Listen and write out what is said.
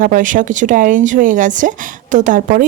পয়সাও কিছুটা অ্যারেঞ্জ হয়ে গেছে। তো তারপরে।